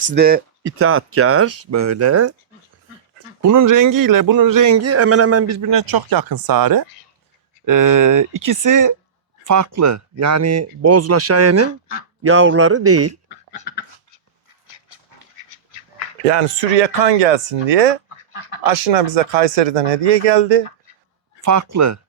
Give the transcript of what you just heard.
De itaatkar böyle. Bunun rengiyle bunun rengi hemen hemen birbirine çok yakın Sare. İkisi farklı. Yani Bozla Şayen'in yavruları değil. Yani sürüye kan gelsin diye Aşina bize Kayseri'den hediye geldi. Farklı.